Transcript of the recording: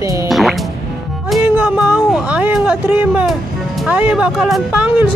Aye nggak mau, aye nggak terima. Aye bakalan panggil.